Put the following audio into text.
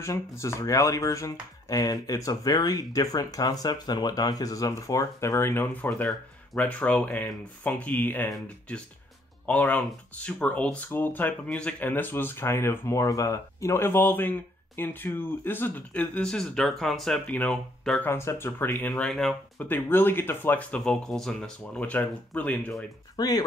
This is the reality version, and it's a very different concept than what Dongkiz has done before. They're very known for their retro and funky and just all around super old school type of music, and this was kind of more of a, you know, evolving into, this is a dark concept, you know, dark concepts are pretty in right now, but they really get to flex the vocals in this one, which I really enjoyed. Ring 8